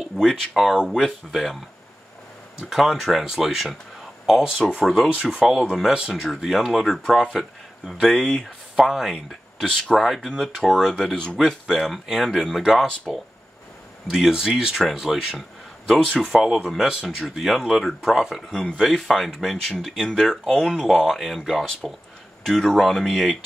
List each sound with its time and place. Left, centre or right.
0.2 s speech: centre
2.7 s speech: centre
4.8 s speech: centre
5.1 s speech: left
5.4 s speech: centre
8.7 s speech: centre
9.1 s speech: centre
11.6 s speech: centre
13.1 s speech: centre
14.1 s speech: centre